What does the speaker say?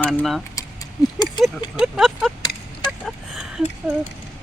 అన్న.